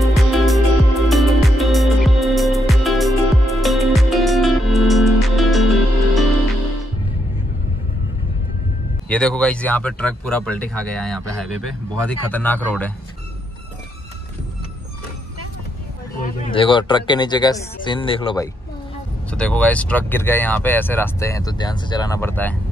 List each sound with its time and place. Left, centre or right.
0.0 s music: centre
9.1 s speech: centre
16.2 s speech: centre
19.3 s speech: centre